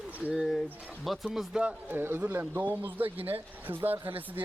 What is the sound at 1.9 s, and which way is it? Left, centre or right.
A man's voice, right.